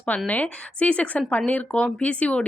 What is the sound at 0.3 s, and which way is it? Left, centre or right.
Speech, left.